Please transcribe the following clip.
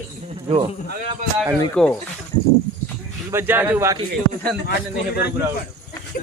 જો આ નિકો. બધા હજુ બાકી છે. નહીં બરોબર આવડતું.